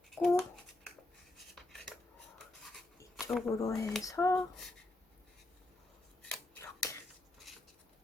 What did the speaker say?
고 이쪽으로 해서 이렇게.